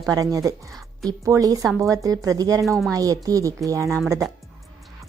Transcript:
പറഞ്ഞത്. ഇപ്പോൾ ഈ സംഭവത്തിൽ പ്രതികരണവുമായി എത്തിയിരിക്കുകയാണ് അമൃത.